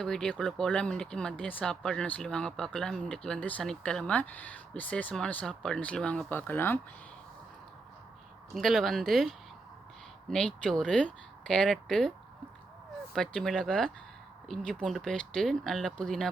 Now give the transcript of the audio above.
வீடியோக்குள்ளே போகலாம். இன்றைக்கி மதியம் சாப்பாடுன்னு சொல்லி வாங்க பார்க்கலாம். இன்றைக்கி வந்து சனிக்கிழமை விசேஷமான சாப்பாடுன்னு சொல்லி வாங்க பார்க்கலாம். இதில் வந்து நெய்ச்சோறு, கேரட்டு, பச்சை மிளகாய், இஞ்சி பூண்டு பேஸ்ட்டு, நல்லா புதினா.